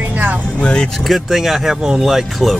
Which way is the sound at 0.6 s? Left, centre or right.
Centre.